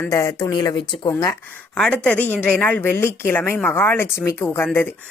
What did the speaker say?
அந்த துணியில் வச்சுக்கோங்க. அடுத்தது இன்றைய நாள் வெள்ளிக்கிழமை மகாலட்சுமிக்கு உகந்தது.